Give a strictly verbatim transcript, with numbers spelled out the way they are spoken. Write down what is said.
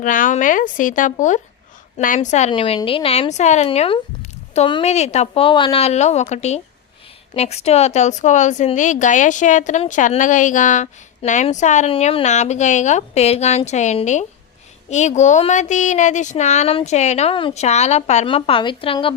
గ్రామమే సీతాపూర్ నైమిశారణ్యం అండి. నైమిశారణ్యం తొమ్మిది తపోవనాల్లో ఒకటి. నెక్స్ట్ తెలుసుకోవాల్సింది గయక్షేత్రం చర్ణగైగా, నైమిశారణ్యం నాభిగయగా పేరుగాంచాయండి. ఈ గోమతి నది స్నానం చేయడం చాలా పరమ పవిత్రంగా.